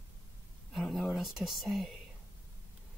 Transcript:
I don't know what else to say.